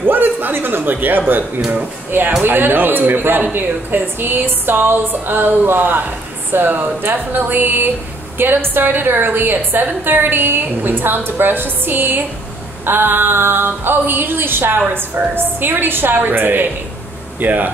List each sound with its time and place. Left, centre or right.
0.0 s a man's voice: right